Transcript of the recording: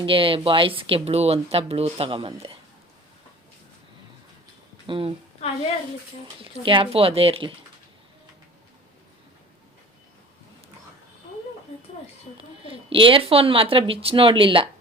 ಹಂಗೆ ಬಾಯ್ಸ್ಗೆ ಬ್ಲೂ ಅಂತ ಬ್ಲೂ ತಗೊಂಬಂದೆ. ಅದೇ ಇರಲಿ. ಕ್ಯಾಪು ಅದೇ ಇರಲಿ. ಇಯರ್ಫೋನ್ ಮಾತ್ರ ಬಿಚ್ಚಿ ನೋಡಲಿಲ್ಲ.